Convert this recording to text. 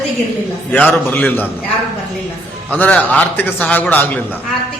ಇರ್ಲಿಲ್ಲ ಸರ್. ಯಾರು ಬರಲಿಲ್ಲ ಅಲ್ಲ? ಯಾರು ಬರ್ಲಿಲ್ಲ ಸರ್. ಅಂದ್ರೆ ಆರ್ಥಿಕ ಸಹಾಯ ಕೂಡ ಆಗ್ಲಿಲ್ಲ. ಆರ್ಥಿಕ.